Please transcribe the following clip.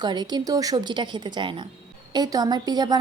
করে, কিন্তু ও সবজিটা খেতে চায় না। এই তো আমার পিৎজা।